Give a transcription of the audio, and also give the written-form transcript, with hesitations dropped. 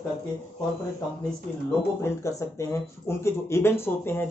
करके corporate companies के लोगो print कर सकते हैं। उनके जो इवेंट्स होते हैं।